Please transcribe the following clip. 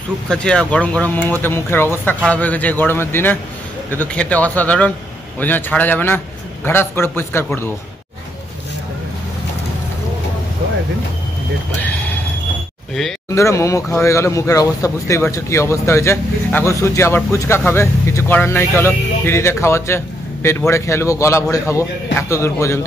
Soup খাচ্ছি আর গরম গরম মোমোতে মুখের অবস্থা খারাপ হয়ে গেছে এই গরমের দিনে, কিন্তু খেতে অসাধারণ, ওই জন্য ছাড়া যাবে না, ঘাড়াস করে পরিষ্কার করে দেবো। বন্ধুরা মোমো খাওয়া হয়ে গেল, মুখের অবস্থা বুঝতেই পারছো কি অবস্থা হয়েছে। এখন সূর্য আবার ফুচকা খাবে, কিছু করার নাই, চলো ফ্রিতে খাওয়াচ্ছে, পেট ভরে খেলবো, গলা ভরে খাবো এত দূর পর্যন্ত।